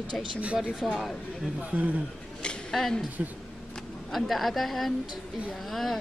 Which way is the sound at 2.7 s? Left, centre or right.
Centre.